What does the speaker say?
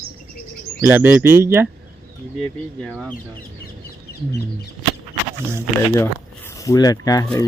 પેલા બે પી ગયા. ઈ બે પી ગયા આમ. આપણે જો બુલેટ કાં.